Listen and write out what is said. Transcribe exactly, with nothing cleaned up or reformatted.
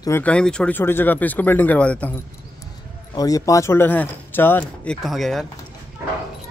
तो मैं कहीं भी छोटी छोटी जगह पे इसको वेल्डिंग करवा देता हूँ। और ये पांच होल्डर हैं, चार, एक कहाँ गया यार।